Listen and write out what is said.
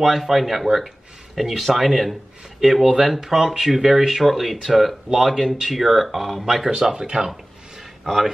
Wi-Fi network and you sign in, it will then prompt you very shortly to log into your Microsoft account. If